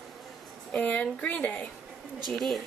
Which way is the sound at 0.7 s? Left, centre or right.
Centre.